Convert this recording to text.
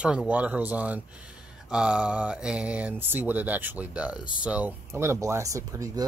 Turn the water hose on and see what it actually does. So I'm going to blast it pretty good.